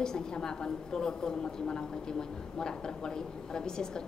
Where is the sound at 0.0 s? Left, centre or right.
Centre.